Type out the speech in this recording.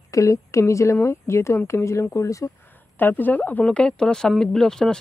কেমিজেলেম হয়, যিহেতু আমি কেমিজেলেম কৰি লৈছোঁ। তাৰপিছত আপোনালোকে তলত ছাবমিট বুলি অপশ্যন আছে।